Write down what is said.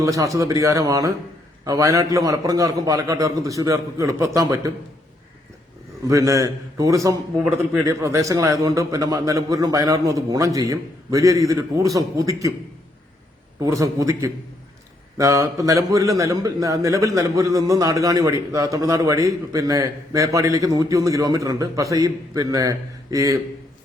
ശാശ്വത പരിഹാരമാണ്. വയനാട്ടിലെ മലപ്പുറംകാർക്കും പാലക്കാട്ടുകാർക്കും തൃശ്ശൂരുകാർക്കും എളുപ്പത്താൻ പറ്റും. പിന്നെ ടൂറിസം ഭൂപടത്തിൽ പേടിയ പ്രദേശങ്ങളായതുകൊണ്ട് പിന്നെ നിലമ്പൂരിനും വയനാടിനും അത് ഗുണം ചെയ്യും. വലിയ രീതിയിൽ ടൂറിസം കുതിക്കും. ഇപ്പം നിലവിൽ നിലമ്പൂരിൽ നിന്ന് നാടുകാണി വഴി, തമിഴ്നാട് വഴി പിന്നെ മേപ്പാടിയിലേക്ക് 101 കിലോമീറ്റർ ഉണ്ട്. പക്ഷേ ഈ